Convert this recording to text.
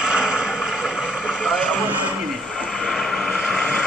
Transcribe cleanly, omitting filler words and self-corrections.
هاي أول قنينه.